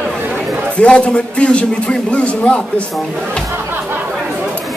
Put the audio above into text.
It's the ultimate fusion between blues and rock, this song.